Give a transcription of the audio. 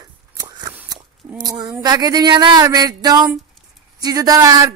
¿Para qué te voy a dar, Alberto? Si tú estabas.